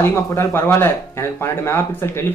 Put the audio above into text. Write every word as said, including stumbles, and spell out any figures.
அதிகமாக போட்டாலும் பரவாயில்ல, எனக்கு பன்னெண்டு மெகா பிக்சல் டெலி.